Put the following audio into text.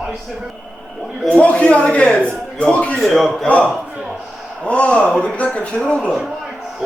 Çok iyi hareket. Çok iyi. Yok, Bir şey yok, devam. Aa, orada bir dakika bir şeyler oldu.